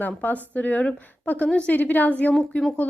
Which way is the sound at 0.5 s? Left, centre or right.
Left.